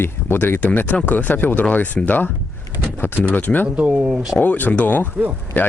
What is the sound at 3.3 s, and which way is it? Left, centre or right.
Speech, left.